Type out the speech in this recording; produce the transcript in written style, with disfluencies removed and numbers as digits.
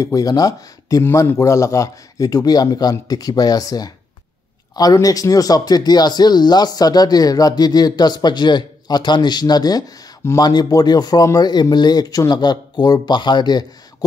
Koi kena demand kura laga etu bi ami khan dikhi pai ase. Aru next news update te ase, last Saturday rati te 10 baje adha nishina te Manipur te former MLA ekjon laga ghor bahar te.